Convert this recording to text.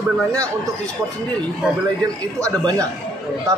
Sebenarnya untuk e-sport sendiri, Mobile Legends itu ada banyak.